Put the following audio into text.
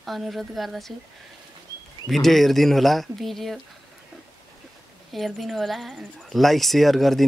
अनुरोध गर्दछु। भिडियो हेरिदिनु होला, भिडियो हेरिदिनु होला, लाइक सेयर गरिदिनु।